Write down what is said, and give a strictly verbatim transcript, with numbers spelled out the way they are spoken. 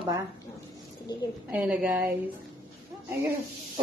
Ba? Sige. Ayan na, guys. Ay,